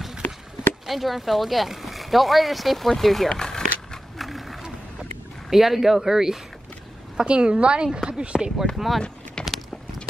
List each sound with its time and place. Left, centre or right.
0.8 s speech: centre
3.3 s a sound: centre
4.2 s a sound: centre
5.5 s speech: centre
7.2 s speech: right
8.7 s speech: centre
9.4 s clip-clop: left